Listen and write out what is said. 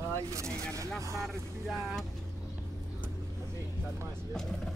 Venga, relaja, respira. Así, estás más y eso.